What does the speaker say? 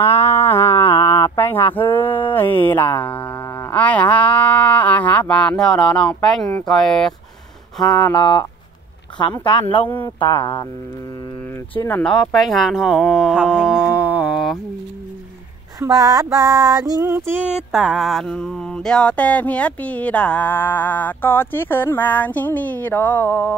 ꞌPéng ꞌhặc ơi lả, ải hả, ải hả bản theo đó ꞌnọng ꞌpéng ꞌcoi hả lo khắm can ꞌlống tản, ꞌsịn ꞌnặn ꞌnọ ꞌpéng ꞌhặc ꞌnọ. Bát ꞌva ꞌnhính ꞌchí tản, điêu ꞌtẹ ꞌmía ꞌpi đa, ꞌcọ ꞌchí khửn ꞌmáng ꞌnhính ꞌnị đo.